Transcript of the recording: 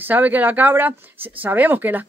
Sabe que la cabra, sabemos que las